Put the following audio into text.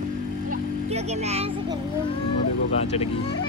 क्योंकि मैं ऐसे कर रही हूँ। वो देखो कहाँ चढ़ गई।